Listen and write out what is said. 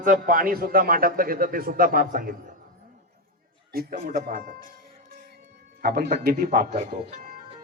पाणी सुद्धा माठातलं घेतं ते सुद्धा पाप सांगितलं. इतकं मोठं पाप आहे. आपण तर किती पाप करतो.